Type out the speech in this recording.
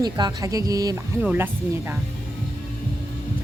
그러니까 가격이 많이 올랐습니다.